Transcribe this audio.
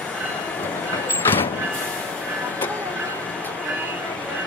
(no speech)